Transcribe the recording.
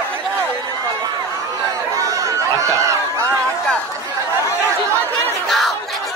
అక్క.